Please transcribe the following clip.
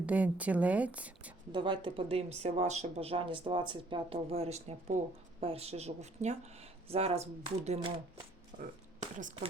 День, Тілець. Давайте подивимося ваше бажання з 25 вересня по 1 жовтня. Зараз будемо розкладати.